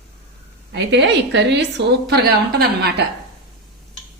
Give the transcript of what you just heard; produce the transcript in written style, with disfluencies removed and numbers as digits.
అయితే ఈ కర్రీ సూపర్గా ఉంటుంది అన్నమాట.